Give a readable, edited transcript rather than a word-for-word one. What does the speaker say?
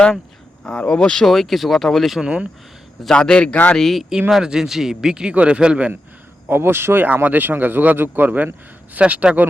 আর অবশ্যই কিছু কথা বলি শুনুন, যাদের গাড়ি ইমার্জেন্সি বিক্রি করে ফেলবেন অবশ্যই আমাদের সঙ্গে যোগাযোগ করবেন, চেষ্টা করব।